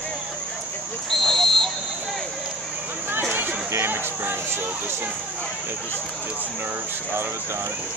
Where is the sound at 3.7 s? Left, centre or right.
Right.